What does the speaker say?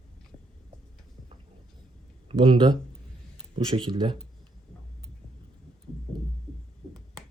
Bunu da bu şekilde.